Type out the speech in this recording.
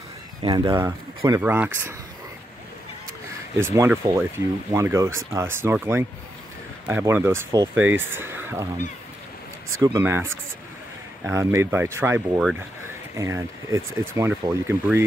And Point of Rocks is wonderful if you want to go snorkeling. I have one of those full face scuba masks made by Triboard, and it's wonderful. You can